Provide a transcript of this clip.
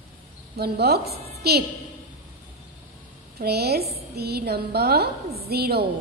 One box skip. Trace the number 0.